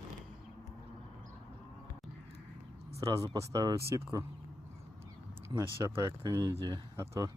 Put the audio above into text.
Зразу поставив сітку на щапи актинідії, а то